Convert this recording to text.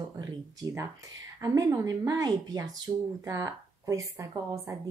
Rigida. A me non è mai piaciuta questa cosa di